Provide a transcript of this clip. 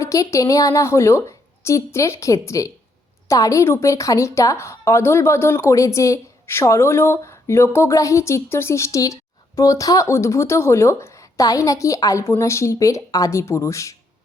কে টেনে আনা হলো চিত্রের ক্ষেত্রে। তারই রূপের খানিকটা অদল বদল করে যে সরল ও লোকগ্রাহী চিত্রসৃষ্টির প্রথা উদ্ভূত হলো, তাই নাকি আলপনা শিল্পের আদিপুরুষ।